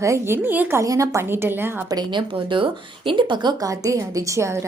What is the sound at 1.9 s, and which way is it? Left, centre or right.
Speech, right.